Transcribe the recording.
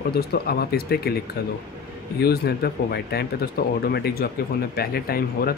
और दोस्तों अब आप इस पर क्लिक कर दो, use network provide time पे। दोस्तों ऑटोमेटिक जो आपके फ़ोन में पहले टाइम हो रहा।